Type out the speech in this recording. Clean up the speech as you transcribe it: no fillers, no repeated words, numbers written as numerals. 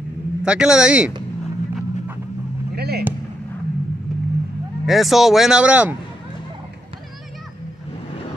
Sáquenla de ahí. Mírale. Eso, buena, Abraham.